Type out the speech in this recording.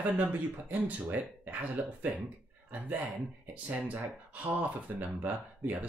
Whatever number you put into it, it has a little think, and then it sends out half of the number the other